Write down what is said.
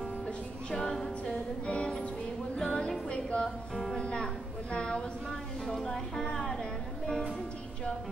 Pushing each other to the limits, we were learning quicker. When I was 9 years old, I had an amazing teacher.